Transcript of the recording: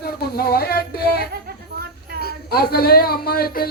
అనుకుంటున్నావా ఏంటి? అసలే అమ్మాయి పెళ్లి.